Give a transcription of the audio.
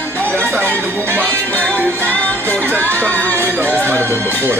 That's how with the boombox playing this. Throwing thumbs in the window. This might have been before.